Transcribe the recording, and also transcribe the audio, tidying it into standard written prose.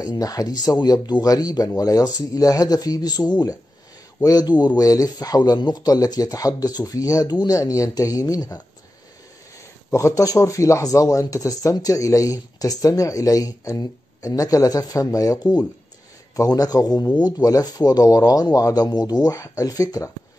إن حديثه يبدو غريبا ولا يصل إلى هدفه بسهولة، ويدور ويلف حول النقطة التي يتحدث فيها دون أن ينتهي منها. وقد تشعر في لحظة وأنت تستمع إليه أنك لا تفهم ما يقول، فهناك غموض ولف ودوران وعدم وضوح الفكرة.